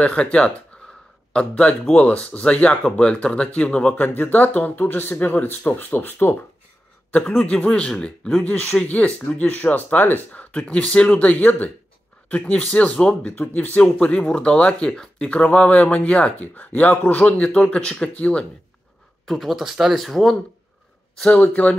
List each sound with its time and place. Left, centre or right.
0.0 s speech: centre
3.9 s speech: left
7.1 s speech: centre
8.7 s speech: left
13.6 s speech: left
19.2 s speech: centre
21.3 s speech: left